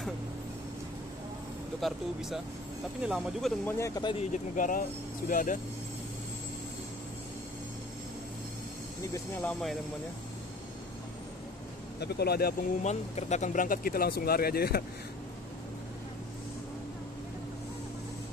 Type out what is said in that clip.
Untuk kartu bisa. Tapi ini lama juga teman-teman ya, katanya di Jatinegara sudah ada. Ini biasanya lama ya teman-teman ya. Tapi kalau ada pengumuman kereta akan berangkat, kita langsung lari aja ya.